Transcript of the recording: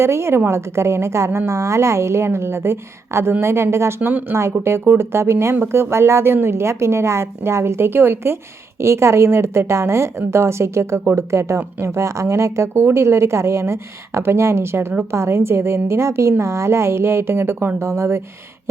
ചെറിയൊരു മുളക് കറിയാണ്. കാരണം 4 അയലയാണുള്ളത്. അതിന്ന് 2 കഷ്ണം നായ്ക്കുട്ടികൾക്ക് കൊടുത്താൽ പിന്നെ നമുക്ക് വല്ലാതെയൊന്നുമില്ല. പിന്നെ രാവിലത്തേക്ക് ഓൽക്ക് ഈ കറിയിൽ നിന്ന് എടുത്തിട്ടാണ് ദോശയ്ക്കൊക്കെ കൊടുക്കുക കേട്ടോ. അപ്പോൾ അങ്ങനെയൊക്കെ കൂടിയുള്ളൊരു കറിയാണ്. അപ്പോൾ ഞാൻ അനീഷേട്ടനോട് പറയുകയും ചെയ്ത്, എന്തിനാ അപ്പോൾ ഈ 4 അയലയായിട്ട് ഇങ്ങോട്ട് കൊണ്ടുവന്നത്?